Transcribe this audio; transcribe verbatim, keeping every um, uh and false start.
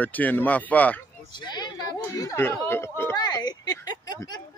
Tend to my fire. Right.